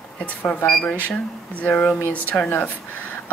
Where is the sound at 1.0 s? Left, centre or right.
Left.